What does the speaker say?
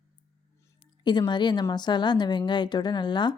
இது மாதிரி அந்த மசாலா அந்த வெங்காயத்தோடு நல்லா.